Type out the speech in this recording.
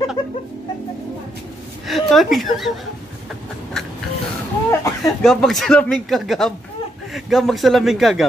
Ay, Gab, magsalamin ka, Gab. Gab, magsalamin ka, Gab.